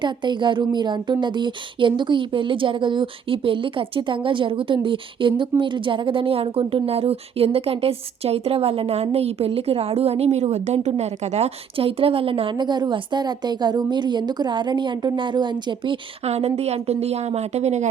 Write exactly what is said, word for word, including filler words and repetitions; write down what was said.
అత్తయ్య గారు మీరు అంటున్నది? ఎందుకు ఈ పెళ్లి జరగదు? ఈ పెళ్లి ఖచ్చితంగా జరుగుతుంది. ఎందుకు మీరు జరగదని అనుకుంటున్నారు? ఎందుకంటే చైత్ర వాళ్ళ నాన్న ఈ పెళ్లికి రాడు అని మీరు వద్దంటున్నారు కదా. చైత్ర వాళ్ళ నాన్నగారు వస్తారు అత్తయ్య గారు, మీరు ఎందుకు రారని అంటున్నారు అని చెప్పి ఆనంది అంటుంది. ఆ మాట వినగానే.